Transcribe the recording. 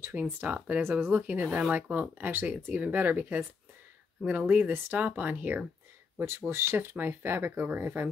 Between stop. But as I was looking at it, I'm like, well, actually it's even better because I'm going to leave the stop on here, which will shift my fabric over. If I'm